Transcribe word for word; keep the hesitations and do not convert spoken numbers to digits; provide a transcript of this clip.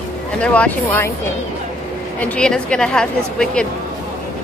And they're watching Lion King. And Gian is gonna have his wicked.